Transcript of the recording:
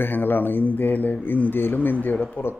വിഗ്രഹങ്ങളാണ് ഇന്ത്യയിലും ഇന്ത്യയുടെ പുറത്തും.